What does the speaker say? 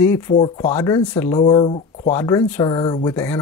Four quadrants. The lower quadrants are with the